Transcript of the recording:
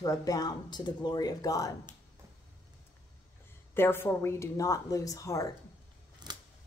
To abound to the glory of God. Therefore, we do not lose heart.